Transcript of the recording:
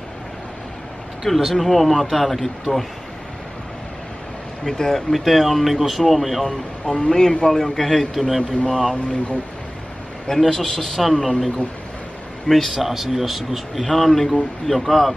Kyllä sen huomaa täälläkin tuo, miten on niinku Suomi on niin paljon kehittyneempi maa, on niinku, en edes osaa sanoa niinku missä asioissa, kun ihan niinku joka